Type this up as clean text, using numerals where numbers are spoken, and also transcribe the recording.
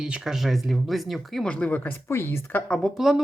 Трієчка жезлів, близнюки, можливо, якась поїздка або планування.